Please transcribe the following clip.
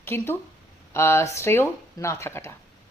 কিন্তু শ্রেয় না থাকাটা।